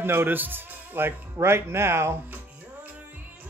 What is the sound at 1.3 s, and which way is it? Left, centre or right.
Speech, right.